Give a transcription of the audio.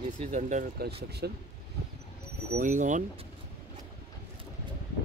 This is under construction going on.